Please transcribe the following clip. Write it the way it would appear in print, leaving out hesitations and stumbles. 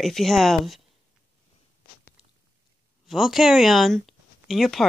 If you have Volcarion in your party.